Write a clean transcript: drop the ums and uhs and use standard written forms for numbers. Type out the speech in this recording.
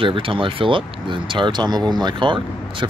Every time I fill up, the entire time I've owned my car, except